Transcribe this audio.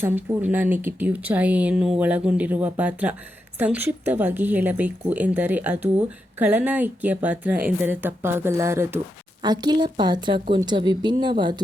ಸಂಪೂರ್ಣ ನೆಗೆಟಿವ್ ಛಾಯೆಯನ್ನು ಒಳಗೊಂಡಿರುವ ಪಾತ್ರ. ಸಂಕ್ಷಿಪ್ತವಾಗಿ ಹೇಳಬೇಕು ಎಂದರೆ ಅದು ಖಳನಾಯಕಿಯ ಪಾತ್ರ ಎಂದರೆ ತಪ್ಪಾಗಲಾರದು. ಅಖಿಲಾ ಪಾತ್ರ ಕೊಂಚ ವಿಭಿನ್ನವಾದುದು.